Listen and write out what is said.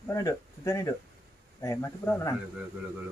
Mana, Nduk? Dudane, Nduk. Eh, madhep rono nang.